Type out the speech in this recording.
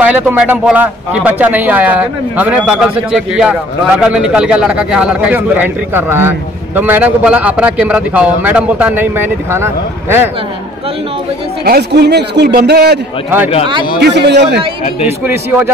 पहले तो मैडम बोला कि बच्चा नहीं आया है, हमने बगल से चेक किया, बगल में निकल गया लड़का के, हाँ लड़का स्कूल एंट्री कर रहा है। तो मैडम को बोला अपना कैमरा दिखाओ, मैडम बोलता है नहीं मैं नहीं दिखाना है। कल 9 बजे से आज स्कूल बंद है आज? हाँ। किस वजह से? स्कूल इसी वजह।